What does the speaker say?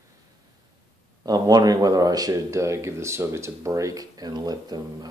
I'm wondering whether I should give the Soviets a break and let them